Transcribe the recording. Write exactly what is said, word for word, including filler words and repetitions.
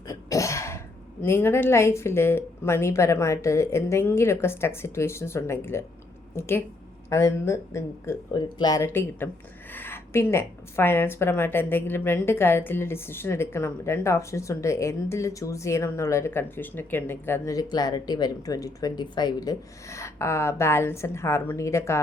നിങ്ങളുടെ ലൈഫിൽ മണിപരമായിട്ട് എന്തെങ്കിലുമൊക്കെ സ്റ്റക്ക് സിറ്റുവേഷൻസ് ഉണ്ടെങ്കിൽ, ഓക്കെ, അതിന്ന് നിങ്ങൾക്ക് ഒരു ക്ലാരിറ്റി കിട്ടും. പിന്നെ ഫൈനാൻസ് പരമായിട്ട് എന്തെങ്കിലും രണ്ട് കാര്യത്തിൽ ഡിസിഷൻ എടുക്കണം, രണ്ട് ഓപ്ഷൻസ് ഉണ്ട്, എന്തിൽ ചൂസ് ചെയ്യണം എന്നുള്ളൊരു കൺഫ്യൂഷനൊക്കെ ഉണ്ടെങ്കിൽ അതിനൊരു ക്ലാരിറ്റി വരും ട്വൻറ്റി ട്വൻറ്റി ഫൈവിൽ. Balance and ഹാർമണിയുടെ.